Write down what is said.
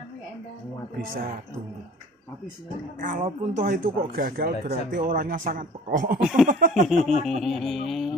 bisa tumbuh. Kalaupun toh itu kok gagal, berarti orangnya sangat pekok.